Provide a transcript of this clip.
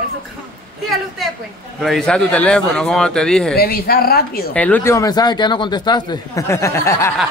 Dígalo usted, pues. Revisa tu teléfono, como te dije. Revisa rápido. El último mensaje que ya no contestaste.